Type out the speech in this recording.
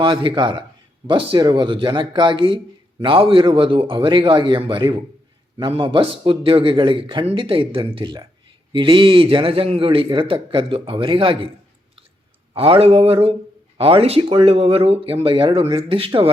ಪರಮಾಧಿಕಾರ. Bus ಇರುವುದು ಜನಕ್ಕಾಗಿ, ನಾವು ಇರುವುದು ಅವರಿಗಾಗಿ ಎಂಬ ಅರಿವು ನಮ್ಮ ಬಸ್ ಉದ್ಯೋಗಿಗಳಿಗೆ ಖಂಡಿತ ಇದ್ದಂತಿಲ್ಲ. ಇಡೀ ಜನಜಂಗುಳಿ ಇರತಕ್ಕದ್ದು ಅವರಿಗಾಗಿ. ಆಳುವವರು, ಆಳಿಸಿಕೊಳ್ಳುವವರು ಎಂಬ ಎರಡು ನಿರ್ದಿಷ್ಟ.